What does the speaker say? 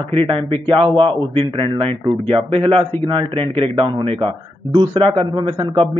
आखिरी टाइम पे क्या हुआ, उस दिन ट्रेंड लाइन टूट गया। पहला signal trend crackdown होने का। दूसरा कंफर्मेशन कब